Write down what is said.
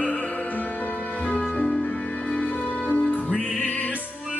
Qui.